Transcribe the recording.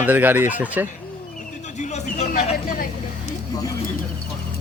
আমাদের গাড়ি এসেছে।